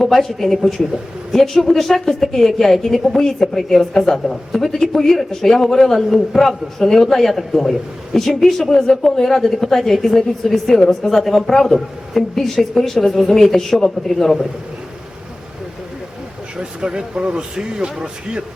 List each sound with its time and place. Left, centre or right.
0.0 s a woman's voice: centre
16.6 s speech: right